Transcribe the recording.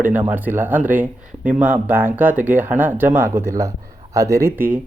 ಮಾಡಿಸಿಲ್ಲ ಅಂದರೆ ನಿಮ್ಮ ಬ್ಯಾಂಕ್ ಖಾತೆಗೆ ಹಣ ಜಮಾ ಆಗೋದಿಲ್ಲ. ಅದೇ ರೀತಿ.